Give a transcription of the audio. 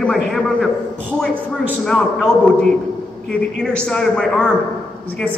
My hand, I'm going to pull it through, so now I'm elbow deep. Okay, the inner side of my arm is against